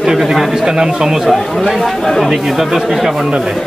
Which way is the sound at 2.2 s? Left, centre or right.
Centre.